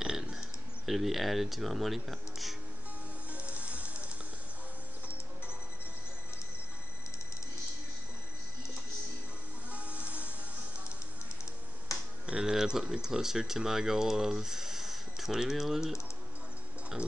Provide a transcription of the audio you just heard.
And it'll be added to my money pouch. And it'll put me closer to my goal of 20 mil, is it? I